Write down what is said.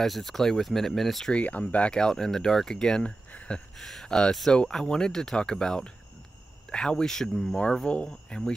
Guys, it's Clay with Minute Ministry. I'm back out in the dark again. So I wanted to talk about how we should marvel and we